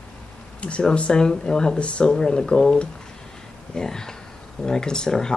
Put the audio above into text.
You see what I'm saying? They all have the silver and the gold. Yeah, what I consider hot.